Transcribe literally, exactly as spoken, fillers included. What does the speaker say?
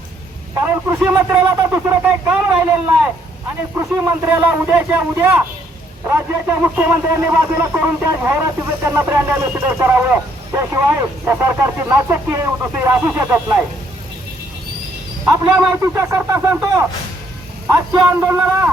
कारण कृषी मंत्र्याला आता दुसरं काही काम राहिलेलं नाही आणि कृषी मंत्र्याला उद्याच्या उद्या राज्याच्या मुख्यमंत्र्यांनी बाजूला करून त्या जाहिरातीचं त्यांना ब्रँड अँबॅसिडर करावं. त्याशिवाय त्या सरकारची नाचक्की हे दुसरी असू शकत नाही. आपल्या माहितीच्या करता सांगतो, आजच्या आंदोलनाला.